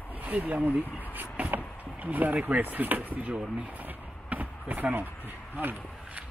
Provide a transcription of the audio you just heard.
Vediamo di usare questo in questi giorni, questa notte. Allora.